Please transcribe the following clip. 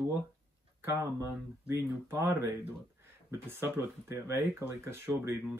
To, kā man viņu pārveidot. Bet es saprotu, ka tie veikali, kas šobrīd mums